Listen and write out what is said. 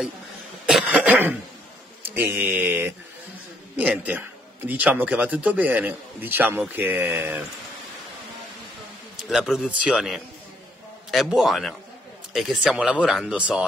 E niente, diciamo che va tutto bene, diciamo che la produzione è buona e che stiamo lavorando sodo.